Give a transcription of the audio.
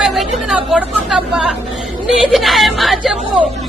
పెట్టింది నా కొడుకు తప్ప. నీది న్యాయమా చెప్పు.